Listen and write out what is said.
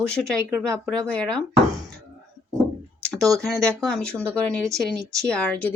অবশ্যই ট্রাই করবে আপুরা ভাইয়ারা। তো ওখানে দেখো আমি সুন্দর করে নেড়ে ছেড়ে নিচ্ছি। আর যদি